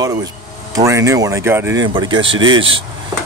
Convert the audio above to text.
Thought it was brand new when I got it in, but I guess it is.